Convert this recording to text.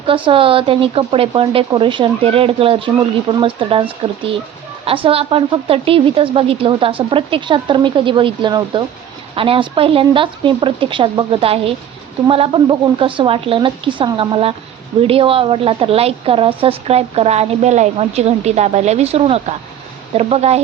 कसं त्यांनी कपडे पण डेकोरेशन, ते रेड कलरची मुलगी पण मस्त डान्स करते. असं आपण फक्त टीव्हीतच बघितलं होतं, असं प्रत्यक्षात तर मी कधी बघितलं नव्हतं आणि आज पहिल्यांदाच मी प्रत्यक्षात बघत आहे. तुम्हाला पण बघून कसं वाटलं नक्की सांगा मला. व्हिडिओ आवडला तर लाईक करा, सबस्क्राईब करा आणि बेल आयकॉनची घंटी दाबायला विसरू नका. तर बघा.